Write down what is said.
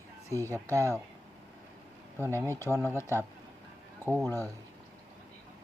4 กับ 9 ตัวไหนไม่ชนเราก็จับ คู่เลย